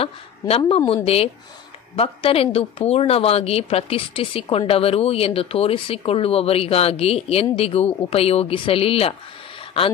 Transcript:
ನಮ್ಮ ಮುಂದೆ ಭಕ್ತರೆಂದು ಪೂರ್ಣವಾಗಿ ಪ್ರತಿಷ್ಠಿಸಿಕೊಂಡವರು ಎಂದು ತೋರಿಸಿಕೊಳ್ಳುವವರಿಗಾಗಿ ಎಂದಿಗೂ ಉಪಯೋಗಿಸಲಿಲ್ಲ.